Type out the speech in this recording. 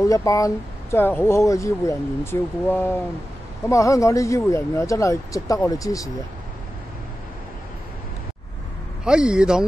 一班即係好好嘅醫護人員照顧啊！咁啊，香港啲醫護人員啊，真係值得我哋支持嘅。喺兒童。